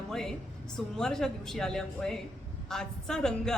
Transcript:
त्यामुळे सोमवारच्या दिवशी आल्यामुळे आजचा रंग.